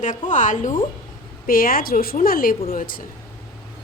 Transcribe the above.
দেখো আলু, পেঁয়াজ, রসুন আর লেবু রয়েছে।